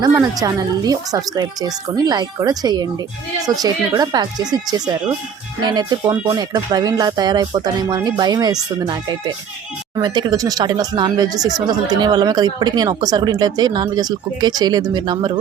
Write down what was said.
మన ఛానల్ని సబ్స్క్రైబ్ చేసుకొని లైక్ కూడా చేయండి. సో చట్నీ కూడా ప్యాక్ చేసి ఇచ్చేసారు. నేనైతే పోను పోను ఎక్కడ ప్రవీణ్ లాగా తయారైపోతానేమో అని భయం వేస్తుంది నాకైతే. మేమైతే ఇక్కడికి వచ్చిన స్టార్టింగ్ అసలు non veg 6 months అసలు తినే వాళ్ళమే కదా. ఇప్పటికి నేను ఒక్కసారి కూడా ఇంట్లో అయితే నాన్ వెజ్ అసలు కుక్కే చేయలేదు, మీరు నమ్మరు.